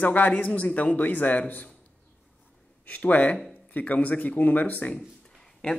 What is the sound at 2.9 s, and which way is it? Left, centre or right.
Speech, left.